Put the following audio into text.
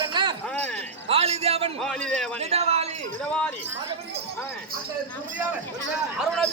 வாலிதேவன். வாலிதேவன். திடவாலி. இடவாலி. அந்த அருண.